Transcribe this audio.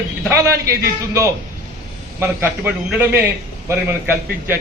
విధానానికి ఏదైతుందో మనం కట్టుబడి ఉండడమే మరి మనం కల్పించే.